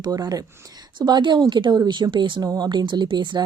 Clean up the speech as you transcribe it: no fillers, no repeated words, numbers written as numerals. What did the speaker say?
போகிறாரு. ஸோ பாக்யா உன்கிட்ட ஒரு விஷயம் பேசணும் அப்படின்னு சொல்லி பேசுகிறாரு.